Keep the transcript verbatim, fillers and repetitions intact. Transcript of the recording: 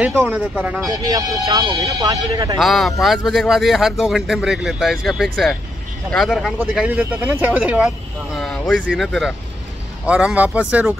नहीं तो होने देता रहना, क्योंकि अब शाम हो गई ना, पाँच बजे का टाइम। हाँ, पाँच बजे के बाद ये हर दो घंटे में ब्रेक लेता है, इसका फिक्स है। कादर खान को दिखाई नहीं देता था ना छह बजे के बाद। हाँ, वही सीन है तेरा। और हम वापस से रुके।